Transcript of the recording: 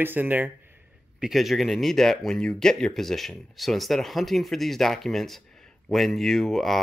In there because you're going to need that when you get your position. So instead of hunting for these documents when you